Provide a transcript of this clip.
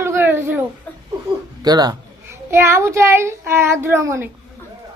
করে দিয়েছিল। কেডা? এ আবু চাই আর আব্দুর রহমানে।